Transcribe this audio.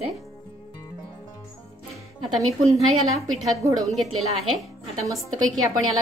आता मी पुन्हा याला पिठात घोळवून घेतलेला आहे. आता मस्तपैकी आपण याला